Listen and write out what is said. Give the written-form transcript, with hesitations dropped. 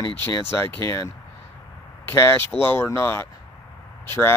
Any chance I can. Cash flow or not, trash.